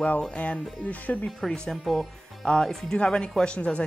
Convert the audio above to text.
Well, and it should be pretty simple. If you do have any questions, as I